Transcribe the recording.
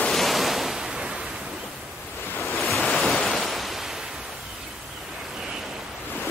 (no speech)